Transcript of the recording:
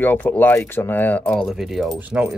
You all put likes on all the videos. No,